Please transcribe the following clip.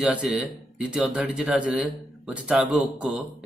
আছে, দ্বিতীয় অধ্যায়টি যেটা আছে বলছে চার্বাক।